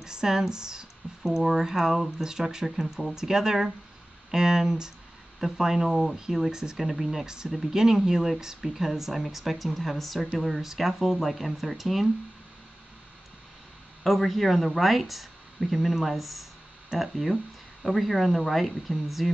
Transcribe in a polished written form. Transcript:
Sense for how the structure can fold together, and the final helix is going to be next to the beginning helix because I'm expecting to have a circular scaffold like M13. Over here on the right, we can minimize that view. Over here on the right, we can zoom